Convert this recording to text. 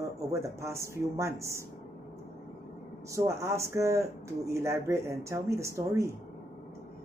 Over the past few months. So I asked her to elaborate and tell me the story.